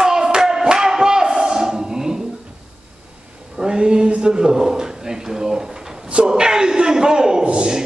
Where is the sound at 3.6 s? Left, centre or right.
Centre.